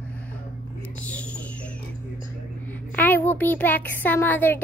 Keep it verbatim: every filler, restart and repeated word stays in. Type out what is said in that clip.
I will be back some other day.